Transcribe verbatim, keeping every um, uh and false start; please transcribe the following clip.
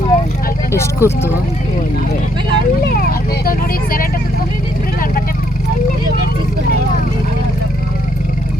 ಎಷ್ಟು ಕೂರ್ತು? ನೋಡಿ.